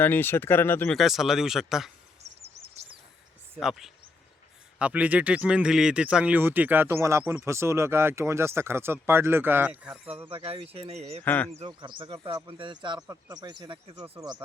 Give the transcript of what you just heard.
आणि शेतकऱ्यांना तुम्ही काय सल्ला देऊ शकता? आपली जी ट्रीटमेंट दिली ती चांगली होती का? तुम्हाला आपण फसवलं का किंवा जास्त खर्चात पाडलं का? नाही, खर्चाचा तर काय विषय नाही आहे, पण जो खर्च करतो आपण त्याचे चार पट पैसे नक्कीच वसूल होतात.